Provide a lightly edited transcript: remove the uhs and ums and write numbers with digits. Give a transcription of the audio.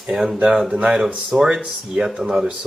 And the Knight of Swords, yet another